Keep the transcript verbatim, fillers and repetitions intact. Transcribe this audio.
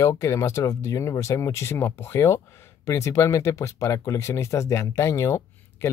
Que de Master of the Universe hay muchísimo apogeo, principalmente pues para coleccionistas de antaño. Que